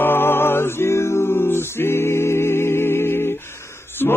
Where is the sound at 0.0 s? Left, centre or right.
Left.